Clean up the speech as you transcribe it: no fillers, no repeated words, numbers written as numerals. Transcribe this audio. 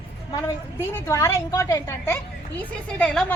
మనం దీని ద్వారా ఇంకోటి ఏంటంటే ఈసీసీ డేలో.